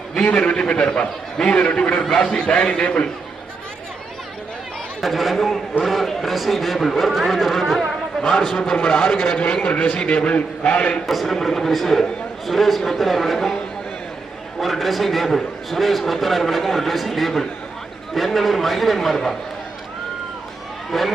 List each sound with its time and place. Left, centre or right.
0.2 s a man's voice: left
4.9 s a man's voice: centre
9.6 s a man's voice: left
11.0 s a man's voice: centre
14.6 s a man's voice: centre
20.9 s a man's voice: centre